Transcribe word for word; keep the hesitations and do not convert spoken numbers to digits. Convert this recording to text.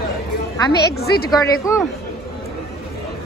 हामी एक्जिट गरेको।